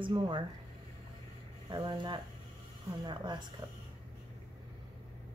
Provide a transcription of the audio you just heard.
More. I learned that on that last cup.